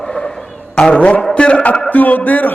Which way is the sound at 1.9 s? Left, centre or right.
Left.